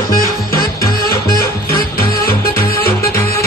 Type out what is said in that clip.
(no speech)